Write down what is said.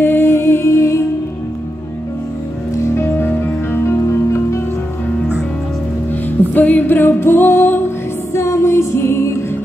Вибрав Бог саме їх.